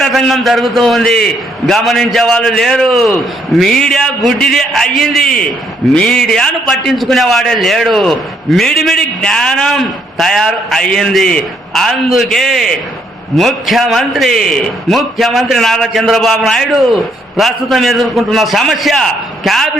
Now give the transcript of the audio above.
తతంగం జరుగుతూ ఉంది. గమనించే వాళ్ళు లేరు. మీడియా గుడ్డిది అయ్యింది. మీడియాను పట్టించుకునేవాడే లేడు. మిడిమిడి జ్ఞానం తయారు అయ్యింది. అందుకే ముఖ్యమంత్రి నారా చంద్రబాబు నాయుడు ప్రస్తుతం ఎదుర్కొంటున్న సమస్య క్యాబినెట్.